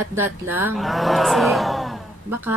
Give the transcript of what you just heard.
Dot lang. Kasi baka.